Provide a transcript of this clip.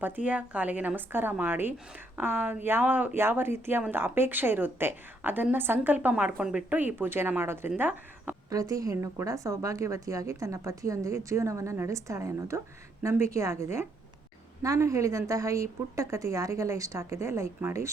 ಪತಿಯ ಕಾಲಿಗೆ ನಮಸ್ಕಾರ ಮಾಡಿ ಯಾವ ಯಾವ ರೀತಿಯ ಒಂದು ಅಪೇಕ್ಷೆ ಇರುತ್ತೆ ಅದನ್ನು ಸಂಕಲ್ಪ ಮಾಡ್ಕೊಂಡ್ಬಿಟ್ಟು ಈ ಪೂಜೆನ ಮಾಡೋದ್ರಿಂದ ಪ್ರತಿ ಹೆಣ್ಣು ಕೂಡ ಸೌಭಾಗ್ಯವತಿಯಾಗಿ ತನ್ನ ಪತಿಯೊಂದಿಗೆ ಜೀವನವನ್ನು ನಡೆಸ್ತಾಳೆ ಅನ್ನೋದು ನಂಬಿಕೆಯಾಗಿದೆ. ನಾನು ಹೇಳಿದಂತಹ ಈ ಪುಟ್ಟ ಕತೆ ಯಾರಿಗೆಲ್ಲ ಇಷ್ಟ ಆಗಿದೆ ಲೈಕ್ ಮಾಡಿ.